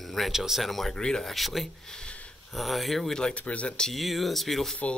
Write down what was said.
Rancho Santa Margarita, actually. Here we'd like to present to you this beautiful